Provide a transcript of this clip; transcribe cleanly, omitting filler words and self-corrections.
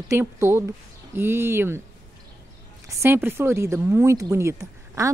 O tempo todo e sempre florida, muito bonita. A